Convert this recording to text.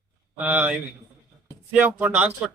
CM fund ಹಾಕ್ಸ್ಕೊಟ್ಟು.